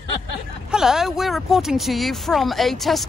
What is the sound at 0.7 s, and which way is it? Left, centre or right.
Speech, centre.